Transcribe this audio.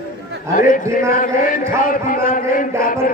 अरे दिमागेन खाओ, दिमागेन डाबर।